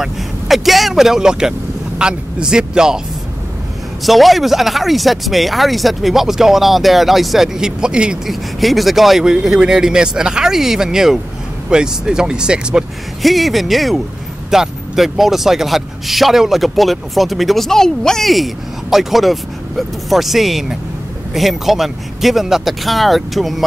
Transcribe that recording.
Again without looking, and zipped off. So I was, and Harry said to me, what was going on there? And I said, he was the guy who we nearly missed. And Harry even knew, well, he's only 6, but he even knew that the motorcycle had shot out like a bullet in front of me. There was no way I could have foreseen him coming, given that the car to